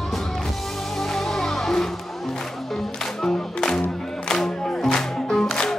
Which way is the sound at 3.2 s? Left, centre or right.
Centre.